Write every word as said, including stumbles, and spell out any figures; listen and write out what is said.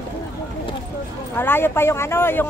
Malayo pa yung ano, yung